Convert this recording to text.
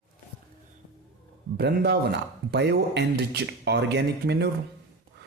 Brindavana bio enriched organic manure.